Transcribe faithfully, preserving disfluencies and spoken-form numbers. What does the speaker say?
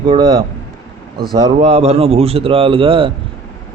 కూడా సర్వాభరణ భూషితురాలుగా.